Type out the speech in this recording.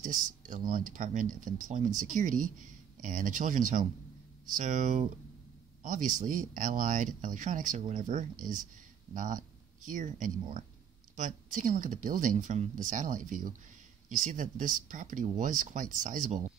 Illinois Department of Employment Security, and the Children's Home. So obviously, Allied Electronics or whatever is not here anymore. But taking a look at the building from the satellite view, you see that this property was quite sizable.